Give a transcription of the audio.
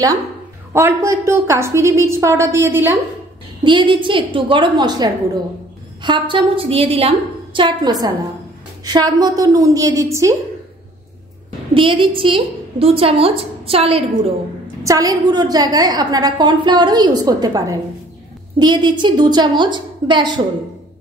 অল্প একটু কাশ্মীরি মির্চ পাউডার দিয়ে দিলাম। দিয়ে দিচ্ছি একটু গরম মশলার গুঁড়ো। হাফ চামচ দিয়ে দিলাম চাট মশলা। স্বাদ মতো নুন দিয়ে দিচ্ছি। দিয়ে দিচ্ছি 2 চামচ চালের গুঁড়ো। চালের গুঁড়োর জায়গায় আপনারা কর্নফ্লাওয়ারও ইউজ করতে পারেন। দিয়ে দিচ্ছি 2 চামচ বেসন।